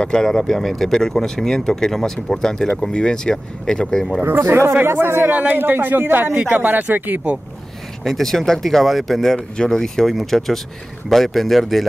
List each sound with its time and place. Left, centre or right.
0.0 s speech: centre
4.2 s speech: right
5.3 s speech: right
8.0 s speech: centre